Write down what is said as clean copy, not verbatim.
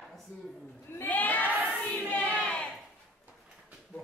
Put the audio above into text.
Asseyez-vous. Merci, maître.